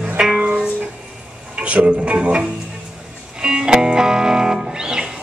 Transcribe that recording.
Showed up in Cleveland.